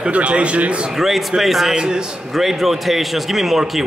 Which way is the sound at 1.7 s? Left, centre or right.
Centre.